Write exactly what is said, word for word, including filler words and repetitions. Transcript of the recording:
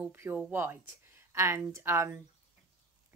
Pure White, and um,